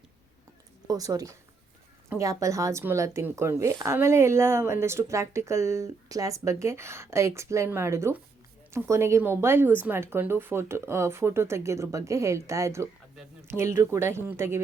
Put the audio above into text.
ಓ ಸಾರಿ, ಗ್ಯಾಪಲ್ಲಿ ಹಾಜ್ಮೋಲ ತಿನ್ಕೊಂಡ್ವಿ. ಆಮೇಲೆ ಎಲ್ಲ ಒಂದಷ್ಟು ಪ್ರಾಕ್ಟಿಕಲ್ ಕ್ಲಾಸ್ ಬಗ್ಗೆ ಎಕ್ಸ್ಪ್ಲೈನ್ ಮಾಡಿದ್ರು. ಕೊನೆಗೆ ಮೊಬೈಲ್ ಯೂಸ್ ಮಾಡಿಕೊಂಡು ಫೋಟೋ ತೆಗೆಯೋದ್ರ ಬಗ್ಗೆ ಹೇಳ್ತಾಯಿದ್ರು. ಎಲ್ಲರೂ ಕೂಡ ಹಿಂಗೆ ತೆಗಿಬೇಕು.